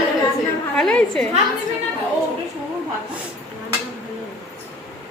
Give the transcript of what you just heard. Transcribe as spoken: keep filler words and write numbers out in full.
ভালো হয়েছে। ভাত নেবে না? ও, ওটা সবুর ভাত।